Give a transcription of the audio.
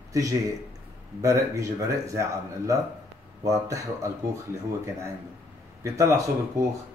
تيجي برق، بيجي برق زاعقة بنقلها، وبتحرق الكوخ اللي هو كان عامله. بيطلع صوب الكوخ.